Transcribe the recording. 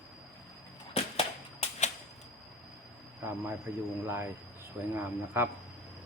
ตามไม้พยุงลายสวยงามนะครับ